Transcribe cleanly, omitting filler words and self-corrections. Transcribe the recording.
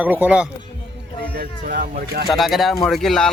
ખોલો. ચટાકેદાર મરઘી લાલ.